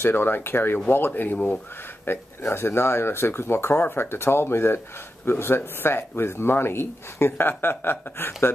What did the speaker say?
Said I don't carry a wallet anymore. And I said no, and I said because my chiropractor told me that it was that fat with money that.